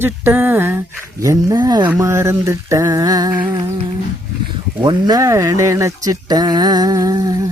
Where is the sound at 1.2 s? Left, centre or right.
Right.